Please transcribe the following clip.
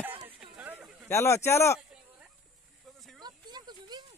ଚାଲ, ଚାଲ।